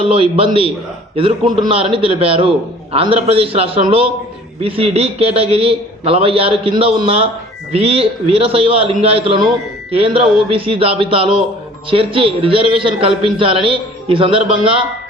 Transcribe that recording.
ఇబ్బంది ఎదుర్కొంటున్నారని తెలిపారు. ఆంధ్రప్రదేశ్ రాష్ట్రంలో బీసీడీ కేటగిరీ 46 కింద ఉన్న వీరశైవ లింగాయతులను కేంద్ర ఓబీసీ జాబితాలో చేర్చి రిజర్వేషన్ కల్పించాలని ఈ సందర్భంగా.